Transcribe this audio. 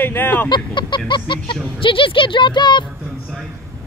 Now. Did you just get dropped off?